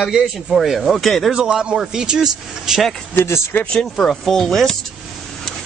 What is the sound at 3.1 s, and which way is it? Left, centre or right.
Speech, left.